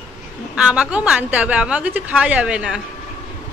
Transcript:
আমাকেও মানতে হবে, আমার কিছু খাওয়া যাবে না।